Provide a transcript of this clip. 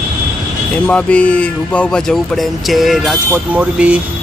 એમાં બી ઊભા ઊભા જવું પડે એમ છે. રાજકોટ મોરબી.